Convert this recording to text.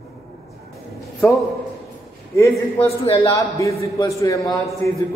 So A is equals to LR, B is equals to MR, C is equals